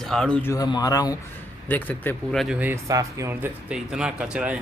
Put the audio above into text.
झाड़ू जो है मारा हूँ, देख सकते हैं पूरा जो है ये साफ़ किया और देख सकते हैं इतना कचरा।